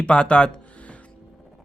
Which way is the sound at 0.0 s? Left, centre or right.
Left.